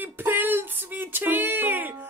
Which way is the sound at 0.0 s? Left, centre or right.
Right.